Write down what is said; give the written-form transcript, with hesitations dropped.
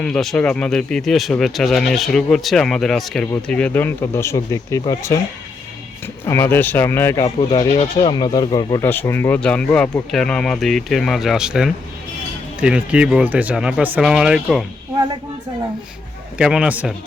দর্শক, আপনাদের প্রীতি ও শুভেচ্ছা জানিয়ে শুরু করছি আমাদের আজকের প্রতিবেদন। তো দর্শক, দেখতেই পাচ্ছেন আমাদের সামনে এক আপু দাঁড়িয়ে আছে। আমরা তার গল্পটা শুনবো, জানবো আপু কেন আমাদের ইটের মাঝে আসলেন, তিনি কি বলতে চান। আপু, আসসালামু আলাইকুম। ওয়ালাইকুম সালাম। কেমন আছেন?